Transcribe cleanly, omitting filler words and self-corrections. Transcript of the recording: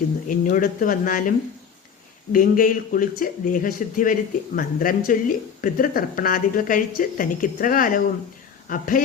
എന്നോടൊത്ത് വന്നാലും. ഗംഗയിൽ കുളിച്ച് ദേഹശുദ്ധി വരുത്തി മന്ത്രം ചൊല്ലി പിതൃതർപ്പണാദികൾ കഴിച്ച് തനിക്കിത്രകാലവും അഭയ